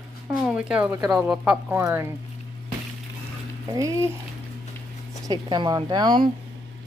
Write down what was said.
Oh, look out, look at all the popcorn. Okay, let's take them on down.